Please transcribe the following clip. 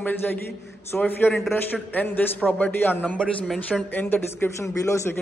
मिल जाएगी। So if you are interested in this property, our number is mentioned in the description below, so you can